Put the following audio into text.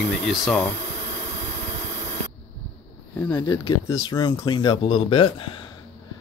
That you saw. And I did get this room cleaned up a little bit.